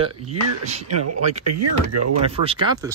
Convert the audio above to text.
Like a year ago when I first got this.